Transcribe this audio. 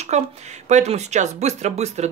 Поэтому сейчас быстро-быстро.